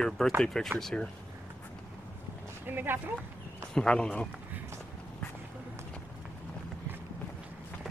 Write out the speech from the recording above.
Your birthday pictures here. In the Capitol? I don't know.